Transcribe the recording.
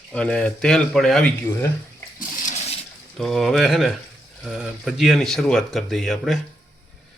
અને તેલ પણ આવી ગયું છે. તો હવે છે ને ભજીયાની શરૂઆત કરી દઈએ આપણે.